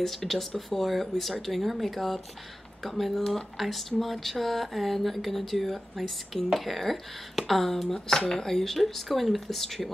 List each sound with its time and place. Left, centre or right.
0.0 s speech: centre